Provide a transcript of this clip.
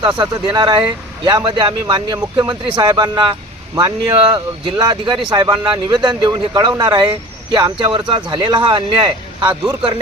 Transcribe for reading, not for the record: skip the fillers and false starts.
तासाचं देणार आहे. यामध्ये आम्ही माननीय मुख्यमंत्री साहेबांना, माननीय जिल्हाधिकारी साहेबांना निवेदन देऊन हे कळवणार आहे की आमच्यावरचा झालेला हा अन्याय हा दूर करण्या.